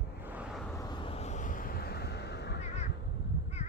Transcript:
(no speech)